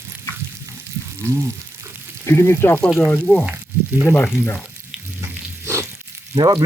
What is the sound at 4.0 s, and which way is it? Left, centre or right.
Speech, left.